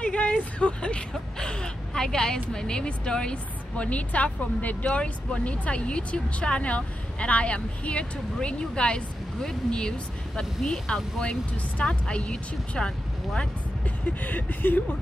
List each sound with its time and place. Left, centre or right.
0.0 s speech: left
13.8 s speech: left